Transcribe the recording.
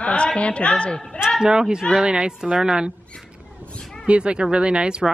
Best canter, does he? No, he's really nice to learn on. He's like a really nice